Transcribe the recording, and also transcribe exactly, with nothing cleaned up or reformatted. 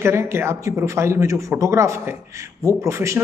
करें कि आपकी प्रोफाइल में जो फोटोग्राफ है वो प्रोफेशनल।